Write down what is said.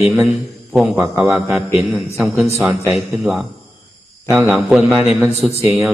တီႈမၼ်းၽူင်ႉၵႂႃႇၵႃႈဝႃႈၵႃႈပဵၼ်ၼၼ်ႉ သမ်ႉၶိုၼ်းသွၼ်ၸႂ်ၶိုၼ်းဝႃႈ တၢင်းလင်ပူၼ်ႉမႃးၼႆႉ မၼ်းသုတ်းသဵင်ႈယဝ်ႉ